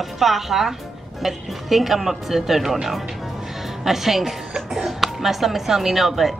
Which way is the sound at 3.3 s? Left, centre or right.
Centre.